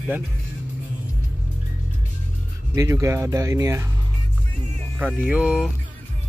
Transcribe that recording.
Dan dia juga ada ini ya, radio.